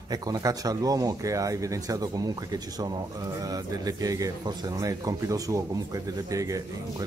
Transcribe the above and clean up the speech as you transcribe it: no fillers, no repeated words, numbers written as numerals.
Ecco, una caccia all'uomo che ha evidenziato comunque che ci sono delle pieghe, forse non è il compito suo, comunque delle pieghe in quella